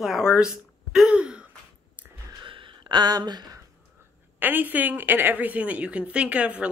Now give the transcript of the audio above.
Flowers. Anything and everything that you can think of.